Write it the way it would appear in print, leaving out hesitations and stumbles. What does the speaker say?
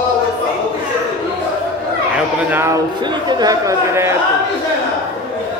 É o canal Se Liga no Recado Direto.